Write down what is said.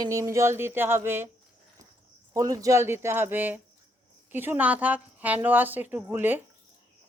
নিম জল দিতে হবে, হলুদ জল দিতে হবে। কিছু না থাক, হ্যান্ড ওয়াশ একটু গুলে।